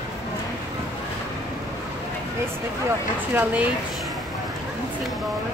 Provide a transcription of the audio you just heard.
Esse daqui, ó, pra tirar leite, 25 dólares.